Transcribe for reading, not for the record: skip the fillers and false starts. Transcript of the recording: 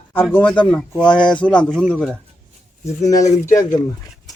আর ঘুমাইতাম না, কোয়া হ্যাঁ চুল আনতো সুন্দর করে, যেদিন নাহলে কিন্তু টেক দিতাম না।